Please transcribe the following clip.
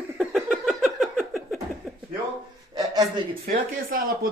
Jó? Ez még itt félkész állapot.